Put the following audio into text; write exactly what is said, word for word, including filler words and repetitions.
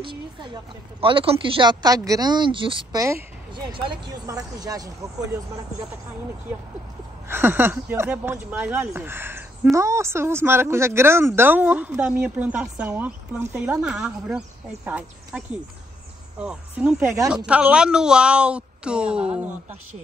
Isso aí, ó, como é que tá. Olha como que já tá grande os pés. Gente, olha aqui os maracujá, gente. Vou colher os maracujá, tá caindo aqui, ó. Deus é bom demais, olha, gente. Nossa, os maracujá grandão, ó. Fruto da minha plantação, ó. Plantei lá na árvore, ó. Aí cai. Aqui. Ó, se não pegar, gente... Tá lá no alto. É, lá no, tá cheio.